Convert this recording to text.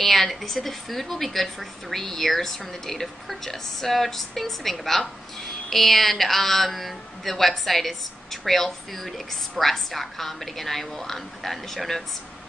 And they said the food will be good for 3 years from the date of purchase. So just things to think about. And the website is trailfoodexpress.com. But again, I will put that in the show notes.